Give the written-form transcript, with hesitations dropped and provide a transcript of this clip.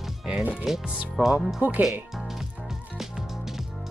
And it's from Huke.